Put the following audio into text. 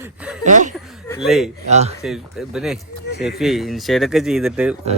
അല്ലേ? പിന്നെ ഷെഫി ഇൻഷേഡൊക്കെ ചെയ്തിട്ട്.